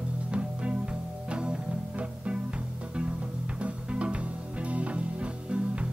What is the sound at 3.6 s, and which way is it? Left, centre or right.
Music, right.